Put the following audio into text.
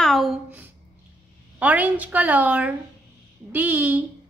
Cow. Orange color. D.